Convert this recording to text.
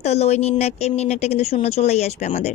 তাহলে ওই নির্ণায়ক, এম নির্ণায়কটা কিন্তু শূন্য চলেই আসবে আমাদের।